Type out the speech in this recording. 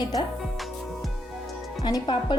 येतात. आणि पापड.